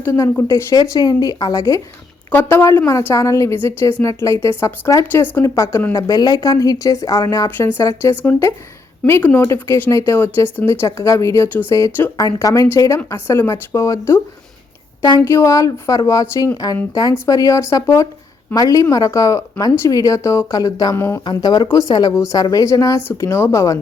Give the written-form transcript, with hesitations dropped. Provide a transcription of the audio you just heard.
అనుకుంటే షేర్ చేయండి. అలాగే కొత్త వాళ్ళు మన ఛానల్ని విజిట్ చేసినట్లయితే సబ్స్క్రైబ్ చేసుకుని పక్కనున్న bell icon hit చేసి అలానే ఆప్షన్ సెలెక్ట్ చేసుకుంటే మీకు నోటిఫికేషన్ అయితే వచ్చేస్తుంది. చక్కగా వీడియో చూసేయచ్చు. అండ్ కమెంట్ చేయడం అస్సలు మర్చిపోవద్దు. Thank you all for watching and thanks for your support. మళ్ళీ మరొక మంచి వీడియోతో కలుద్దాము. అంతవరకు సెలవు. సర్వేజన సుఖినో భవంతు.